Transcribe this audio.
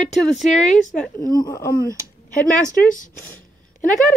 To the series, Headmasters, and I gotta